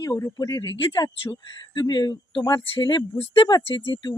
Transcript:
ওর উপরে রেগে যাচ্ছ, তুমি তোমার ছেলে বুঝতে পারছে যে।